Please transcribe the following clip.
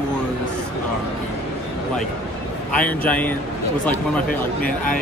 Wars, like Iron Giant was like one of my favorite. Like, man,